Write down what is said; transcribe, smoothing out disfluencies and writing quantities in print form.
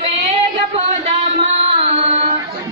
వేగ పోదామా.